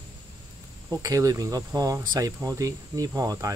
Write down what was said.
屋企裏邊嗰棵細棵啲，呢棵大。